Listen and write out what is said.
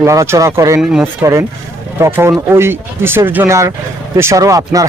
লড়াচড়া করেন, মুভ করেন, তখন ওই পিসের জনার প্রেশারও আপনার।